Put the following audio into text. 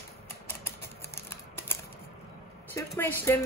Çırpma işlemi.